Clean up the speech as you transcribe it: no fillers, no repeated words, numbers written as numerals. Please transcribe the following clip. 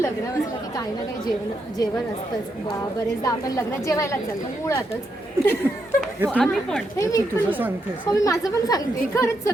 लग्न असलं की काही ना काही जेवण जेवण असतंच. बरेचदा आपण लग्नात जेवायलाच जातो मुळातच. हो, आम्ही पण. हे मी तुझं सांगतेस. हो, मी माझं पण सांगते खरंच.